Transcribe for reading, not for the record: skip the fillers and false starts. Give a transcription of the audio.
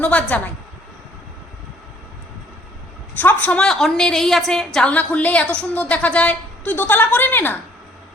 ধন্যবাদ জানাই। সব সময় অন্যের এই আছে, জানলা খুললেই এত সুন্দর দেখা যায়, তুই দোতলা করে নে না।